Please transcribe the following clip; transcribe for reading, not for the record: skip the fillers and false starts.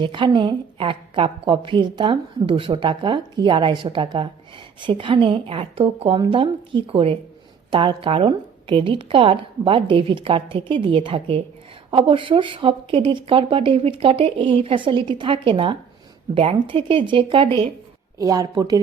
যেখানে এক কাপ কফির দাম 200 টাকা কি 250 টাকা, সেখানে এত কম দাম কি করে? তার কারণ ক্রেডিট কার্ড বা ডেবিট কার্ড থেকে দিয়ে থাকে। অবশ্য সব ক্রেডিট কার্ড বা ডেবিট কার্ডে এই ফ্যাসিলিটি থাকে না। ব্যাংক থেকে যে কার্ডে এয়ারপোর্টের।